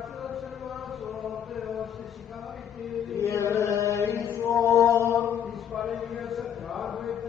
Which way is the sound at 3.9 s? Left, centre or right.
Left.